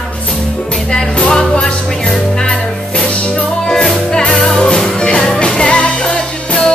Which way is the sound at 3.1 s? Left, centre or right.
Left.